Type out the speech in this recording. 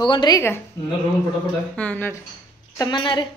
ಹೋಗೋಣ್ರಿ ಈಗ. ಪಟ ಪಟ. ಹಾಂ, ನೋಡ್ರಿ ತಮ್ಮನ್ನ ರೀ.